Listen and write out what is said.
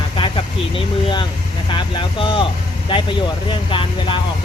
การขับขี่ในเมืองนะครับ แล้วก็ได้ประโยชน์เรื่องการเวลาออก